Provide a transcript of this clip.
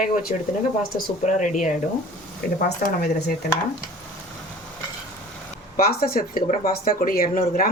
வேக வச்சு எடுத்தோன்னாக்கா பாஸ்தா சூப்பராக ரெடி ஆகிடும். இந்த பாஸ்தாவை நம்ம இதில் சேர்த்தலாம். பாஸ்தா சேர்த்ததுக்கப்புறம் பாஸ்தா கூட 200 கிராம்.